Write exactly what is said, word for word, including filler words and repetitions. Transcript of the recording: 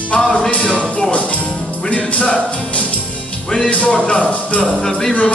Father, many of us, Lord, we need a touch. We need, Lord, to, to, to be revived.